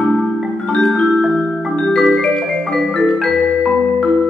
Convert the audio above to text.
(no speech)